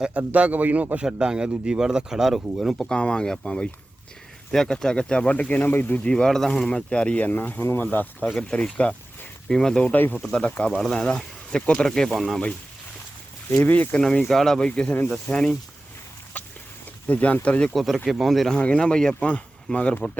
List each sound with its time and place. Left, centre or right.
0.0 s a man's voice: centre
1.0 s speech: centre
2.9 s speech: centre
5.5 s speech: left
6.0 s speech: centre
8.4 s speech: centre
9.8 s speech: left
10.8 s speech: centre
13.7 s speech: left
13.9 s speech: centre
16.4 s a sound: left
17.1 s speech: left
17.7 s speech: centre
18.5 s speech: centre